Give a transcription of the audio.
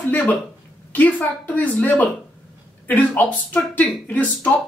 Labor. Key factor is labor. It is obstructing, it is stopping.